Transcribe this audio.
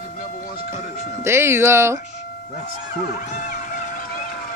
There you go. That's cool.